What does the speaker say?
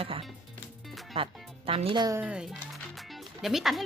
ค่ะ ตัดตามนี้เลย เดี๋ยวมีตัดให้